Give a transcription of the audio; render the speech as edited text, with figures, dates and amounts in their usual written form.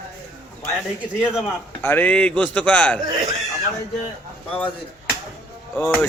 আরে গোস্ত কার? আমার এই যে বাবাজির। ও।